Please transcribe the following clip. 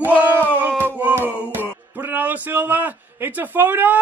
Whoa, whoa, whoa. Bernardo Silva, it's a Foden!